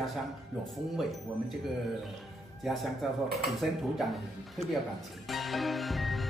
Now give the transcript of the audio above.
家乡有风味，我们这个家乡叫做土生土长的人特别有感情。